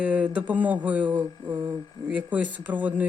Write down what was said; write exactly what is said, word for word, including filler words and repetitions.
Допомогою якоїсь супроводної.